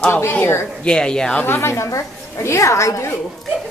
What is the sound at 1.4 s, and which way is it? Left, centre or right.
A woman's voice, left.